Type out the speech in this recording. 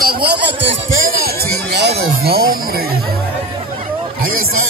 Caguama te espera, chingados, no, hombre. Ahí está.